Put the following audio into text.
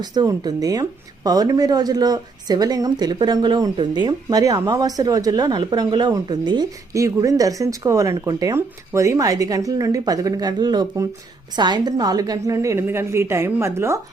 వస్తూ ఉంటుంది. పౌర్ణమి రోజుల్లో శివలింగం తెలుపు రంగులో ఉంటుంది. మరి అమావాస్య రోజుల్లో నలుపు రంగులో ఉంటుంది. ఈ గుడిని దర్శించుకోవాలనుకుంటే ఉదయం 5 గంటల నుండి 11 గంటల లోపు, సాయంత్రం 4 గంటల నుండి 8 గంటల ఈ టైం మధ్యలో.